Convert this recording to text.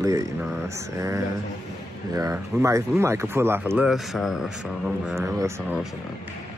Lit, you know what I'm saying? Yeah, we might could pull off a little something, something, man. A little something, something.